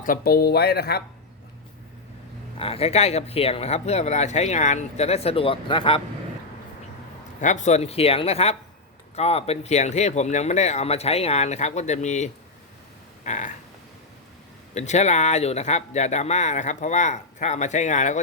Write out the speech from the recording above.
ตะปูไว้นะครับ ใกล้ๆกับเขียงนะครับ เพื่อเวลาใช้งานจะได้สะดวกนะครับ ครับส่วนเขียงนะครับ ก็เป็นเขียงที่ผมยังไม่ได้เอามาใช้งานนะครับ ก็จะมี เป็นเชื้อราอยู่นะครับ อย่าดราม่านะครับ เพราะว่าถ้าเอามาใช้งานแล้วก็